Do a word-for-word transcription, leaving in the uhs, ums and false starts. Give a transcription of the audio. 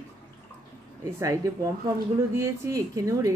এই সাইডে পম পমগুলো দিয়েছি, এখানেও।